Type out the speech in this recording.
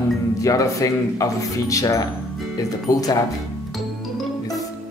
The other thing of a feature is the pull tab with